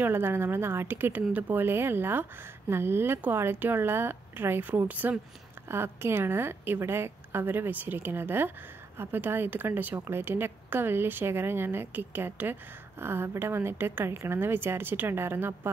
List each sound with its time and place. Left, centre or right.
0.0 s a woman's voice: right